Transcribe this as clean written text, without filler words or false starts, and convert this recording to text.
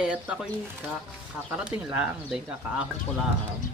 At ako'y kakarating lang, dahil kakaahon ko lang.